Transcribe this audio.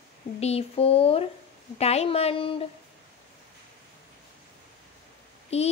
D for diamond. E.